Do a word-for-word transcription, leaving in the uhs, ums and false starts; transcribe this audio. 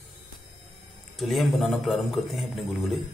चलिए हम बनाना प्रारंभ करते हैं अपने गुलगुले।